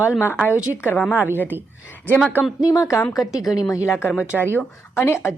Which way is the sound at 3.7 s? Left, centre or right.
Left.